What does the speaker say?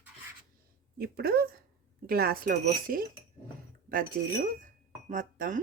ఇప్పుడు గ్లాస్లో పోసి బజ్జీలు మొత్తం.